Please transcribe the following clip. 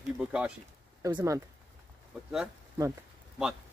Bokashi? It was a month. What's that? Month. Month.